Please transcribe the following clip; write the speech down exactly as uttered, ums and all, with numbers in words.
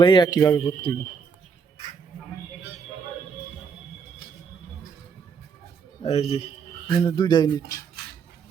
এই একইভাবে করতে হবে। এই যে এখানে দুইটা ইউনিট।